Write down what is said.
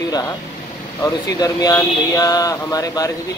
रहा और उसी दरमियान भैया हमारे बारिश भी।